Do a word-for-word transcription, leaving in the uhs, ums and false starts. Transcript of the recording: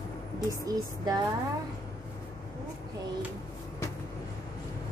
This is the, okay.